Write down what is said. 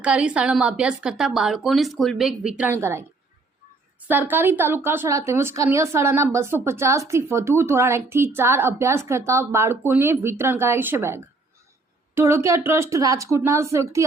સરકારી શાળામાં અભ્યાસ કરતા બાળકોને સ્કૂલ બેગ વિતરણ કરાઈ. સરકારી તાલુકા શાળા તેમજ કન્યા શાળાના 250થી વધુ ધોરણ 1થી 4 અભ્યાસ કરતા બાળકોને વિતરણ કરાઈ છે બેગ. ધોળકિયા ટ્રસ્ટ રાજકોટના સહયોગથી.